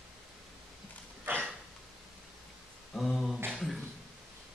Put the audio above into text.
어,